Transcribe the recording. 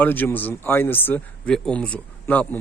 Aracımızın aynası ve omuzu. Ne yapmamız